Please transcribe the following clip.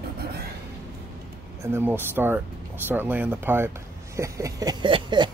And then we'll start laying the pipe.